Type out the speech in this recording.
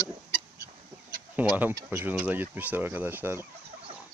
Umarım hoşunuza gitmiştir arkadaşlar.